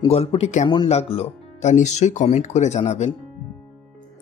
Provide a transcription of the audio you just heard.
গল্পটি কেমন লাগলো তা নিশ্চয়ই কমেন্ট করে জানাবেন।